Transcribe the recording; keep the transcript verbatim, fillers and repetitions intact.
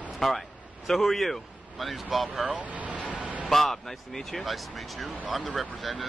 All right. So who are you? My name is Bob Harrell. Bob, nice to meet you. Nice to meet you. I'm the representative.